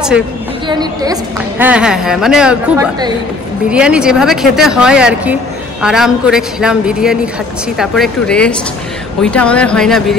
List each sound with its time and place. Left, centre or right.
0.7 s speech: centre